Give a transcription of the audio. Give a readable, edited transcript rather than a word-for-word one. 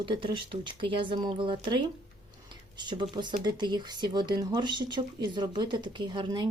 Три штучки. Я замовила три, щоб посадити їх всі в один горщичок і зробити такий гарненький.